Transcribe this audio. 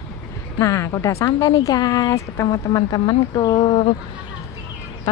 Nah, aku udah sampai nih guys, ketemu teman-temanku.